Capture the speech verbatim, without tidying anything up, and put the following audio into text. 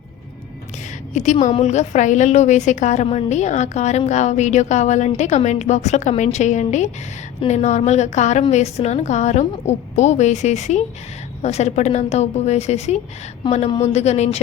ఇది మామూలుగా ఫ్రైలలో వేసే కారం అండి. ఆ కారం కా వీడియో కావాలంటే కమెంట్ బాక్స్లో కమెంట్ చేయండి. నేను నార్మల్గా కారం వేస్తున్నాను. కారం, ఉప్పు వేసేసి, సరిపడినంత ఉప్పు వేసేసి, మనం ముందుగా నేను.